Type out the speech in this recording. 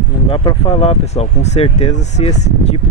Não dá pra falar, pessoal, com certeza se esse tipo